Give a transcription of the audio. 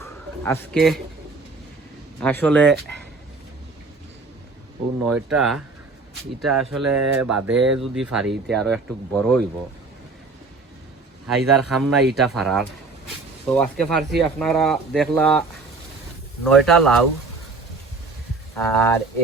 আজকে আসলে ও 9টা, এটা আসলে বাদে যদি পারি তে আরো একটু বড় হইব। হাইজার খাম নাই এটা ফারার। তো আজকে পারছি, আপনারা দেখলা 9টা লাউ। আর।